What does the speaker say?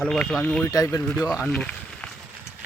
ভালোবাসো, আমি ওই টাইপের ভিডিও আনবো।